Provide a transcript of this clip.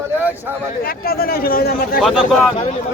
কতক্ষণ?